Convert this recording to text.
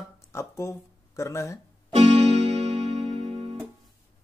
आपको करना है।